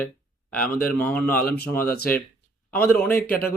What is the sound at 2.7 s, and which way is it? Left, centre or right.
Speech, centre.